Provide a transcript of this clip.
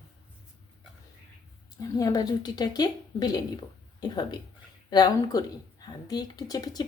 আমি আবার রুটিটাকে বেলে নিব এভাবে রাউন্ড করে হাত দিয়ে একটু চেপে চেপে।